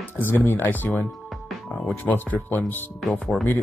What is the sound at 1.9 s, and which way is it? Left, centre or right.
Speech, left.